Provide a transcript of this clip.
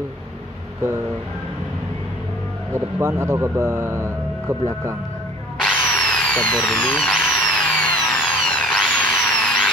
ke depan atau ke belakang. Kita bor dulu.